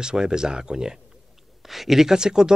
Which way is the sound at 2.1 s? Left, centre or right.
Right.